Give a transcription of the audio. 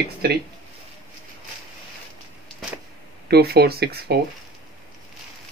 63 2464.